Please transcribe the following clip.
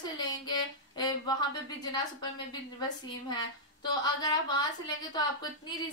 से लेंगे, वहाँ पे भी जिन्ना सुपर में भी वसीम है, तो अगर आप वहाँ से लेंगे तो आपको इतनी।